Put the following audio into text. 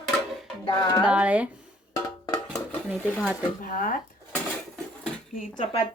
डाळ. डाळ आहे आणि इथे भात आहे. भात, ही चपाती.